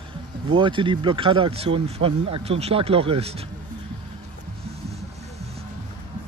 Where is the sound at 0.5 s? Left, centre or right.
Centre.